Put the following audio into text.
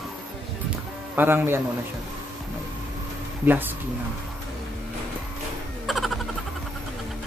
Parang may ano na siya. May glass skin na.